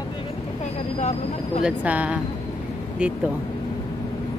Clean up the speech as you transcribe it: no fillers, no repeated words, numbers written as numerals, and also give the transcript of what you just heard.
Tulad sa dito.